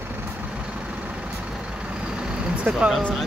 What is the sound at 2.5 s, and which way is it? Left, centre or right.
Speech, right.